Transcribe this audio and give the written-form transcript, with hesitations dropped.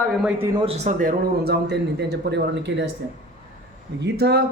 मग 3 वर्ष सध्या रोडवरून जाऊन त्यांनी त्यांच्या परिवाराने केले असते. इथं.